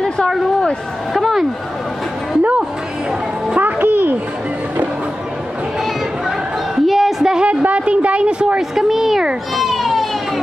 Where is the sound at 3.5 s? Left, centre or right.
Right.